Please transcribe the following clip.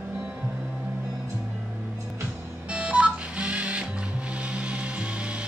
(no speech)